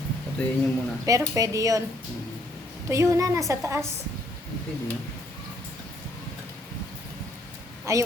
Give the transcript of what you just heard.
Patuyuin nyo muna. Pero pwede yon. Tuyo na, nasa taas. Pwede na. Ay, yung